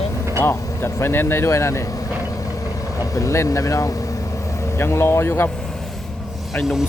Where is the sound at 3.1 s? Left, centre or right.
Left.